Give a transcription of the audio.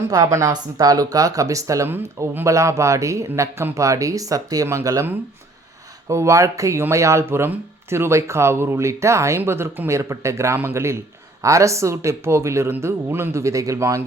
பாபநாசம் தாலுகா கபிஸ்தலம், உம்பலாபாடி, நக்கம்பாடி, சத்தியமங்கலம், வாழ்க்கை உமையாள்புரம், திருவைக்காவூர் உள்ளிட்ட 50க்கும் மேற்பட்ட கிராமங்களில் அரசு டெப்போவிலிருந்து உளுந்து விதைகள் வாங்கி.